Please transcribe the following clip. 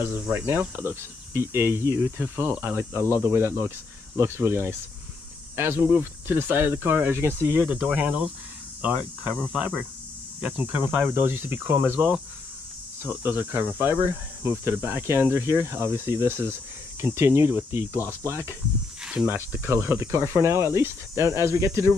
As of right now, that looks beautiful. I love the way that looks. Looks really nice. As we move to the side of the car, as you can see here, the door handles are carbon fiber. Got some carbon fiber. Those used to be chrome as well. So those are carbon fiber. Move to the back end here. Obviously this is continued with the gloss black to match the color of the car for now, at least. Then as we get to the